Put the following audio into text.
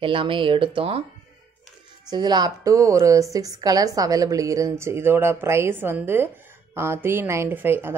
எல்லாமே எடுத்தோம். ஸோ இதில் அப் டு ஒரு 6 கலர்ஸ் அவைலபிள் இருந்துச்சு. இதோட ப்ரைஸ் வந்து 395.